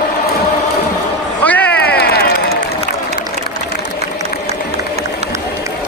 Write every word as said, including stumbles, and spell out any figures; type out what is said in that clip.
オッケー。